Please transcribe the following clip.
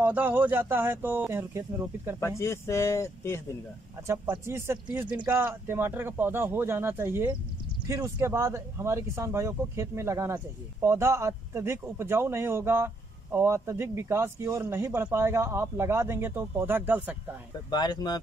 पौधा हो जाता है तो खेत में रोपित करते हैं। 25 से 30 दिन का। अच्छा, 25 से 30 दिन का टमाटर का पौधा हो जाना चाहिए, फिर उसके बाद हमारे किसान भाइयों को खेत में लगाना चाहिए। पौधा अत्यधिक उपजाऊ नहीं होगा और अत्यधिक विकास की ओर नहीं बढ़ पाएगा, आप लगा देंगे तो पौधा गल सकता है। बारिश में।